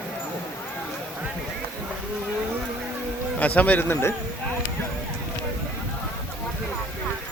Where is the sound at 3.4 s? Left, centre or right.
Centre.